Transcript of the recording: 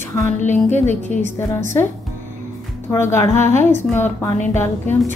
छान लेंगे। देखिए इस तरह से थोड़ा गाढ़ा है, इसमें और पानी डाल के हम।